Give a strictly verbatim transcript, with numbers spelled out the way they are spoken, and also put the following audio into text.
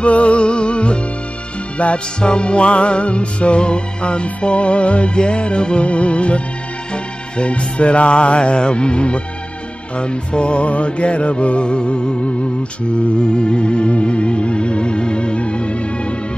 That someone so unforgettable thinks that I am unforgettable too.